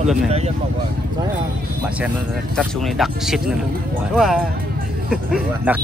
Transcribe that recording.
Luôn này. Bạn xem nó chắt xuống này đặc xịt này. Đặc.